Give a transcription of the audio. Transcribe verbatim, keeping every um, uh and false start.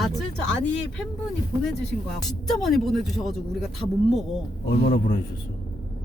아, 칠천 아니 팬분이 보내주신 거야. 진짜 많이 보내주셔가지고 우리가 다 못 먹어. 얼마나 보내주셨어?